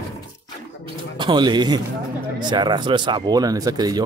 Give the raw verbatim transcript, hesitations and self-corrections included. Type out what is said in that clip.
Ole. Se arrastró esa bola en el saque de.